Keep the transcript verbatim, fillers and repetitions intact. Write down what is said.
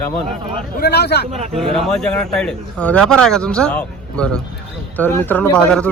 पुरं नाव सांग. रमण जगन्नाथ तायडे. अं, व्यापार आहे का तुमचा? बरं, तर मित्रांनो, बाजारातून.